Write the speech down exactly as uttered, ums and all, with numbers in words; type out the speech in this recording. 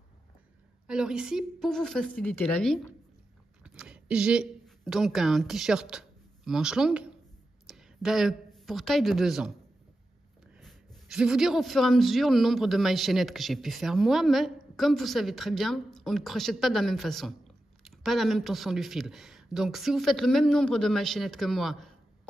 Alors ici, pour vous faciliter la vie, j'ai donc un t-shirt manche longue pour taille de deux ans. Je vais vous dire au fur et à mesure le nombre de mailles chaînettes que j'ai pu faire moi, mais comme vous savez très bien, on ne crochette pas de la même façon, pas la même tension du fil. Donc si vous faites le même nombre de mailles chaînettes que moi,